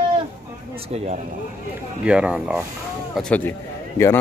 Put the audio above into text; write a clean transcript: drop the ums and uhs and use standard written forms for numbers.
इसके 11 लाख। 11 लाख। अच्छा जी, 11।